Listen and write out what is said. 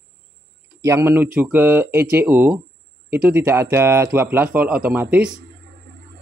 Yang menuju ke ECU itu tidak ada 12 volt, otomatis.